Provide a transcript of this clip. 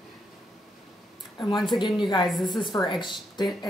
And once again, you guys, this is for